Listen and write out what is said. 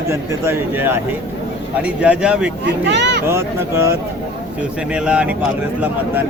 जनतेचा विजय आहे आणि ज्या ज्या व्यक्तींनी कळत न कळत शिवसेनेला आणि काँग्रेसला मतदान.